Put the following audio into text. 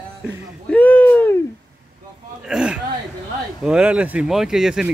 Órale, Simón, que ya ese.